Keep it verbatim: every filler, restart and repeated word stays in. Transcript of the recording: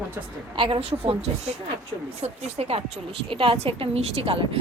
পঞ্চাশ টাকা। এগারোশো পঞ্চাশ। থেকে আটচল্লিশ। ছত্রিশ থেকে আটচল্লিশ। এটা আছে একটা মিষ্টি কালার।